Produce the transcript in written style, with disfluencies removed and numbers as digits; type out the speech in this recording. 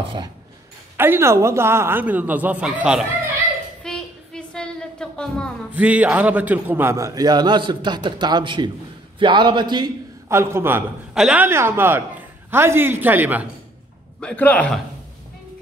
أين وضع عامل النظافة القرع؟ في سلة قمامة. في عربة القمامة. يا ناصر تحتك طعام شيله. في عربة القمامة. الآن يا عمار هذه الكلمة اقرأها.